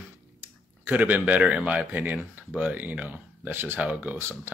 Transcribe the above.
Could have been better in my opinion, but you know, that's just how it goes sometimes.